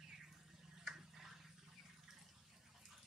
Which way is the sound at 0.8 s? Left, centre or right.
Centre.